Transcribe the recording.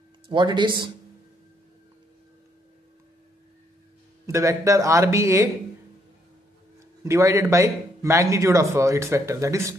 What it is? The vector RBA divided by magnitude of its vector, that is